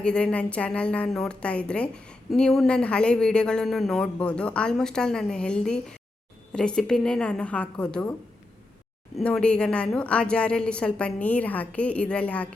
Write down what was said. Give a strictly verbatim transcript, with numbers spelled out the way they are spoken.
ಆಗಿದ್ರೆ ನನ್ನ ಚಾನಲ್ನ ನೋಡ್ತಾ ಇದ್ದರೆ ನೀವು ನನ್ನ ಹಳೆ ವೀಡಿಯೋಗಳನ್ನು ನೋಡ್ಬೋದು. ಆಲ್ಮೋಸ್ಟ್ ಆಲ್ ನನ್ನ ಹೆಲ್ದಿ ರೆಸಿಪಿನೇ ನಾನು ಹಾಕೋದು. ನೋಡಿ, ಈಗ ನಾನು ಆ ಜಾರಲ್ಲಿ ಸ್ವಲ್ಪ ನೀರು ಹಾಕಿ ಇದರಲ್ಲಿ ಹಾಕಿ.